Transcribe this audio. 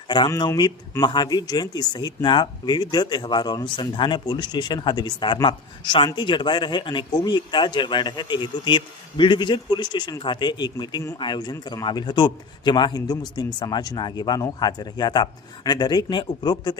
રામનવમી, મહાવીર જયંતિ સહિતના વિવિધ તહેવારો અનુસંધાને પોલીસ સ્ટેશન હદ વિસ્તારમાં શાંતિ જળવાઈ રહે અને કોમી એકતા જળવાઈ રહે તે હેતુથી B division police station ખાતે એક મિટિંગનું આયોજન કરવામાં આવેલ હતું, જેમાં હિન્દુ મુસ્લિમ સમાજના આગેવાનો હાજર રહ્યા હતા અને દરેકને ઉપરોક્ત.